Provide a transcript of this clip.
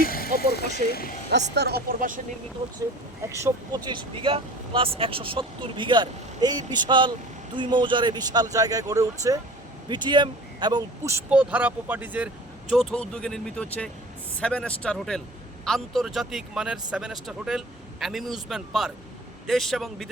অপর পাশে, রাস্তার অপর পাশে নির্মিত হচ্ছে 125 বিঘা প্লাস 170 বিঘার এই বিশাল দুই মৌজারে বিশাল জায়গায় গড়ে উঠছে বিটিএম এবং পুষ্পধারা প্রপার্টিজের যৌথ উদ্যোগে নির্মিত হচ্ছে 7 স্টার হোটেল, আন্তর্জাতিক মানের 7 star hotel, amusement park. দেশ এবং বিদেশ।